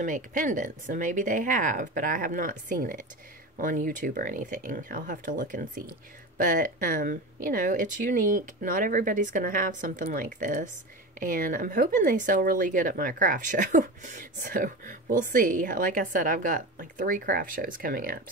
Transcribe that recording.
Make pendants. So maybe they have, but I have not seen it on YouTube or anything. I'll have to look and see. But, you know, it's unique. Not everybody's going to have something like this. And I'm hoping they sell really good at my craft show. So we'll see. Like I said, I've got like 3 craft shows coming up.